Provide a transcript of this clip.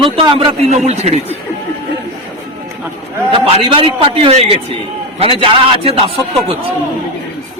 তো আমরা তৃণমূল ছেড়েছি, এটা পারিবারিক পার্টি হয়ে গেছে, ওখানে যারা আছে দাসত্ব করছে।